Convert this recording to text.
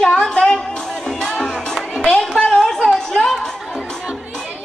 चांद है, एक बार और सोच लो।